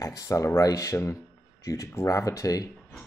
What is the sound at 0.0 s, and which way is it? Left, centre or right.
Speech, left.